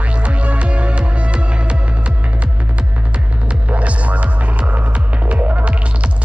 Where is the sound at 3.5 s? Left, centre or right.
Right.